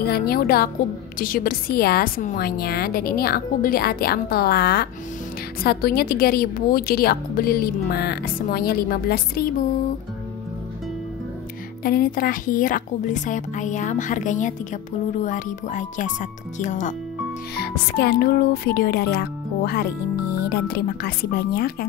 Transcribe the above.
Dagingnya udah aku cuci bersih ya semuanya. Dan ini aku beli ati ampela, satunya 3.000, jadi aku beli 5, semuanya 15.000. Dan ini terakhir aku beli sayap ayam, harganya 32.000 aja 1 kilo. Sekian dulu video dari aku hari ini dan terima kasih banyak yang